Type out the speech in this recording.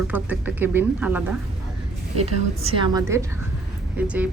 প্রত্যেকটা কেবিন আলাদা। এটা হচ্ছে আমাদের, এই যে।